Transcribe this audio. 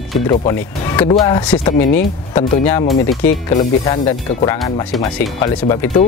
hidroponik. Kedua sistem ini tentunya memiliki kelebihan dan kekurangan masing-masing. Oleh sebab itu,